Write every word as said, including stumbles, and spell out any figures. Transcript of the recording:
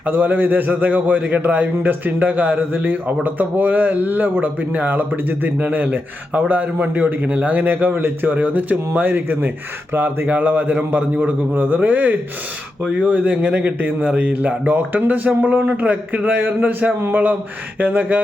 അതുപോലെ വിദേശത്തൊക്കെ പോയിരിക്കുക, ഡ്രൈവിംഗ് ടെസ്റ്റിന്റെ കാര്യത്തിൽ അവിടുത്തെ പോലെ അല്ല ഇവിടെ. പിന്നെ ആളെ പിടിച്ച് തിന്നണല്ലേ, അവിടെ ആരും വണ്ടി ഓടിക്കണില്ല, അങ്ങനെയൊക്കെ വിളിച്ചു പറയും. ഒന്ന് ചുമ്മാ ഇരിക്കുന്നേ, പ്രാർത്ഥിക്കാനുള്ള വചനം പറഞ്ഞു കൊടുക്കും. ബ്രദറേ, അയ്യോ ഇതെങ്ങനെ കിട്ടിയെന്നറിയില്ല, ഡോക്ടറിന്റെ ശമ്പളമാണ് ട്രക്ക് ഡ്രൈവറിന്റെ ശമ്പളം എന്നൊക്കെ.